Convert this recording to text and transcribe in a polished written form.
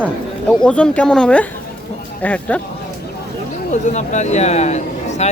ওজন কেমন হবে এক একটা? ওজন আপনার।